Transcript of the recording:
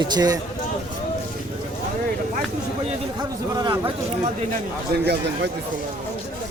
দিচ্ছে।